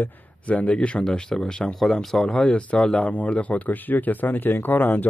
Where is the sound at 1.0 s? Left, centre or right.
Centre.